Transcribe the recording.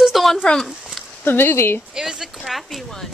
This is the one from the movie. It was the crappy one.